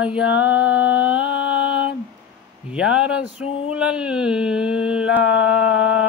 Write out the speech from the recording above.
या रसूल अल्लाह।